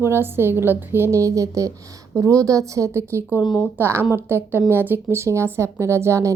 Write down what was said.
আছে, এগুলো ধুয়ে নিয়ে যেতে রোদ আছে, তো কি করবো। তা আমার তো একটা ম্যাজিক মেশিন আছে, আপনারা জানেন।